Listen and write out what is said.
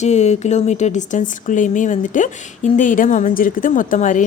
Kilometre டிஸ்டன்ஸ்க்குள்ளேயுமே வந்துட்டு இந்த இடம் அமைஞ்சிருக்குது. மொத்தமாக.